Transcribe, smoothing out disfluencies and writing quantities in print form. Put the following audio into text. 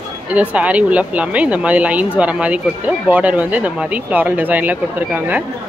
இந்த சாரீ உள்ள ஃபுல்லாமே இந்த மாதிரி லைன்ஸ் வர மாதிரி கொடுத்து பார்டர் வந்து இந்த மாதிரி ஃப்ளாரல் டிசைனில் கொடுத்துருக்காங்க.